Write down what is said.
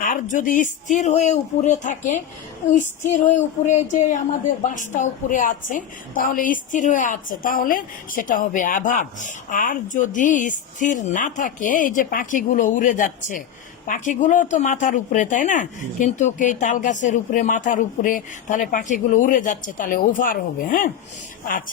আর যদি স্থির হয়ে উপরে থাকে, স্থির হয়ে উপরে যে আমাদের বাঁশটা উপরে আছে, তাহলে স্থির হয়ে আছে, তাহলে সেটা হবে আভার। আর যদি স্থির না থাকে, এই যে পাখিগুলো উড়ে যাচ্ছে, পাখিগুলো তো মাথার উপরে, তাই না? কিন্তু এই তাল গাছের উপরে, মাথার উপরে, তাহলে পাখিগুলো উড়ে যাচ্ছে, তাহলে ওভার হবে। হ্যাঁ, আচ্ছা।